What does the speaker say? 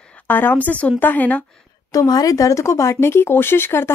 आराम से सुनता है ना, तुम्हारे दर्द को बांटने की कोशिश करता।